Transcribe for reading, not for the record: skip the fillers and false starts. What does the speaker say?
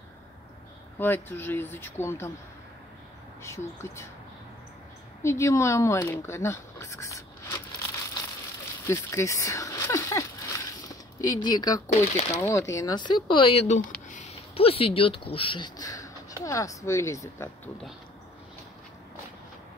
Хватит уже язычком там щелкать. Иди, моя маленькая, на, кс-кс. Кыс-кыс. Иди, как котика. Вот я ей насыпала еду. Пусть идет кушает. Сейчас вылезет оттуда.